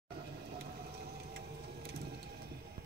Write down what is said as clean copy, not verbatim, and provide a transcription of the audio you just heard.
(no speech)